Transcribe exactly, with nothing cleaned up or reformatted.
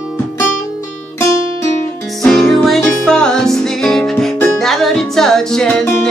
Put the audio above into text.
See you when you fall asleep, but never to touch and.